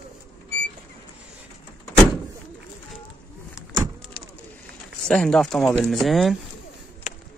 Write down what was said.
Sizə indi avtomobilimizin.